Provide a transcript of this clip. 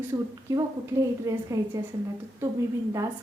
सूट किंवा कुठलेही ड्रेस घ्यायचे असेल ना, तर तुम्ही बिंदास.